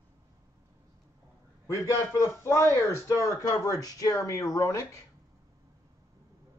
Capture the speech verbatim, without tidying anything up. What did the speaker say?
We've got for the Flyers star coverage, Jeremy Roenick.